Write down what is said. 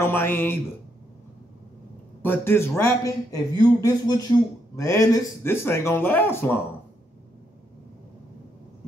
On my end either. But this rapping, if you this what you, man, this ain't gonna last long.